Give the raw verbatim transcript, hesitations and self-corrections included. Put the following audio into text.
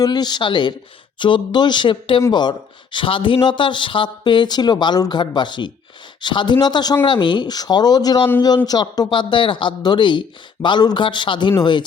চল্লিশ সালের চোদ্দোই সেপ্টেম্বর স্বাধীনতার স্বাদ পেয়েছিল বালুরঘাটবাসী। স্বাধীনতা সংগ্রামী সরোজ রঞ্জন চট্টোপাধ্যায়ের হাত ধরেই বালুরঘাট স্বাধীন হয়েছে।